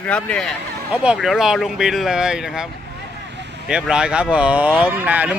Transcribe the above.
ครับเนี่ยเขาบอกเดี๋ยวรอลุงบินเลยนะครับ เรียบร้อยครับผมนะอนุ